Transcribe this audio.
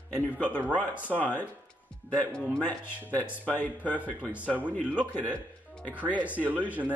And you've got the right side that will match that spade perfectly. So when you look at it, it creates the illusion that